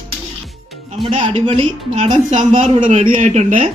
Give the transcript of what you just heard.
നമ്മുടെ അടിപൊളി നാടൻ സാമ്പാർ ഇവിടെ റെഡി ആയിട്ടുണ്ട്.